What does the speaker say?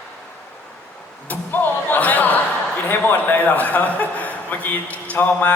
โอ้โหหมดเลยเหรอ กินให้หมดเลยเหรอครับ เมื่อกี้ชอบมาก。